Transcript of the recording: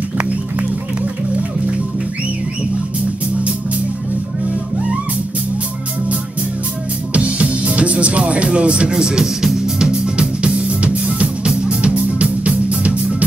This was called Halos and Nooses.